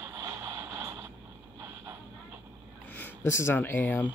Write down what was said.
This is on AM.